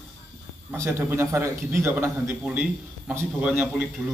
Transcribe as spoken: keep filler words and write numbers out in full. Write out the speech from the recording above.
Masih ada punya Vario kayak gini nggak pernah ganti puli, masih bawanya puli dulu.